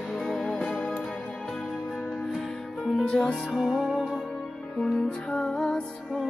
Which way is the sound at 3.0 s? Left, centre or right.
Centre.